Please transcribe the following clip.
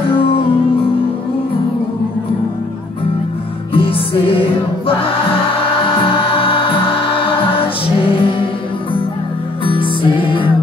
E selvagem.